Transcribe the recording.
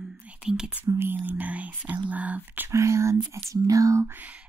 I think it's really nice. I love try-ons, as you know.